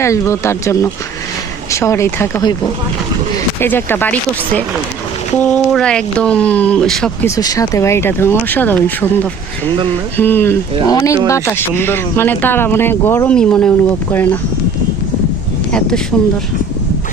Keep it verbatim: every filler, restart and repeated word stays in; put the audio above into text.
আসবো, তার জন্য শহরেই থাকা হইব। এই যে একটা বাড়ি করছে, পুরা একদম সবকিছুর সাথে বাড়িটা ধরুন অসাধারণ সুন্দর। সুন্দর না? হুম, অনেক বাতাস, সুন্দর। মানে তারা মানে গরমই মনে অনুভব করে না, এত সুন্দর।